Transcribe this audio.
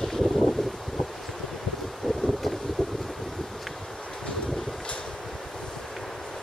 (no speech)